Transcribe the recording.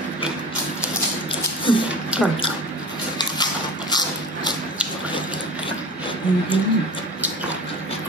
อร่อย